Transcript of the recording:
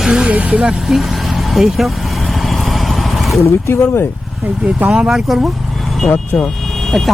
এই প্লাস্টিক এইসব। এগুলো বিক্রি করবে? এই তামা বার করবো। আচ্ছা।